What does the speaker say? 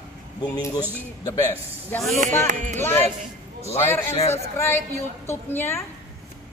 Bung Minggus the best. Jangan lupa like, share, and subscribe YouTube-nya.